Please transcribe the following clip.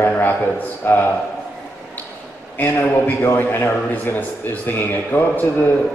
Grand Rapids. And I will be going, I know everybody's is thinking, go up to the